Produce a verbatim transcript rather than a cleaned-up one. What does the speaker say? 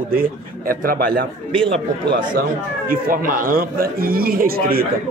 Poder é trabalhar pela população de forma ampla e irrestrita.